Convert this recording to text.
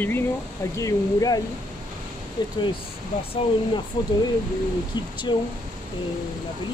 Vino, aquí hay un mural. Esto es basado en una foto de Kip Cheung, la película.